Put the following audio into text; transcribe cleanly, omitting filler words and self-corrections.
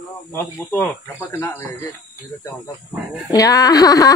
Oh, betul. Berapa kena lagi? Ya.